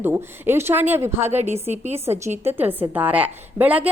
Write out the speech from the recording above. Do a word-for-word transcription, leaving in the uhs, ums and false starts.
ಎಂದು ಈಶಾನ್ಯ ವಿಭಾಗ ಡಿಸಿಪಿ ಸಜೀತ್ ತಿಳಿಸಿದ್ದಾರೆ. ಬೆಳಗ್ಗೆ.